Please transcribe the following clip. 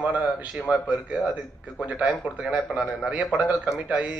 விஷயமா இப்போ இருக்குது. அதுக்கு கொஞ்சம் டைம் கொடுத்துருக்கேன். ஏன்னா இப்போ நான் நிறைய படங்கள் கமிட் ஆகி.